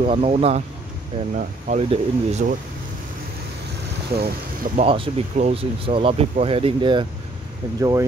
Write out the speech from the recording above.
Annona and Holiday Inn Resort. So the bar should be closing. So a lot of people heading there, enjoying.